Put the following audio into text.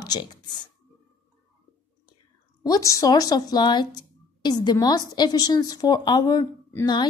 Objects. Which source of light is the most efficient for our night?